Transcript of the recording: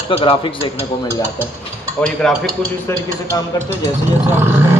का ग्राफिक्स देखने को मिल जाता है। और ये ग्राफिक कुछ इस तरीके से काम करते हैं, जैसे जैसे आप इसका।